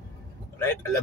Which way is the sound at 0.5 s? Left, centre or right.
Centre.